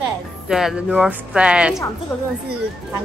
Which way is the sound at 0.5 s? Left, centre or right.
Centre.